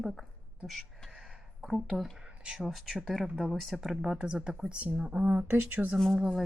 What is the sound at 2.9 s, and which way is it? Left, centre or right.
Speech, centre.